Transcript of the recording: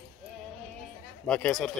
Ba ke sorte.